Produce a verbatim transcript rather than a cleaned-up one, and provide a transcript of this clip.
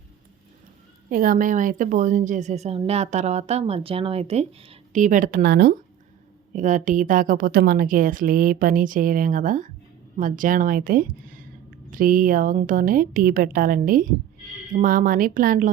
ఇక మేమైతే భోజనం చేసేసామండి. ఆ తర్వాత మధ్యాహ్నం అయితే టీ పెడుతున్నాను. ఇక టీ తాగకపోతే మనకి అసలు ఏ పని చేయలేం కదా. మధ్యాహ్నం అయితే త్రీ అవంతోనే టీ పెట్టాలండి. మా మనీ ప్లాంట్లో.